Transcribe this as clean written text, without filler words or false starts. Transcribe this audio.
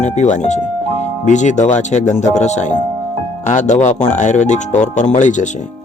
પીવાની છે. બીજી દવા છે ગંધક રસાયણ. આ દવા પણ આયુર્વેદિક સ્ટોર પર મળી જશે.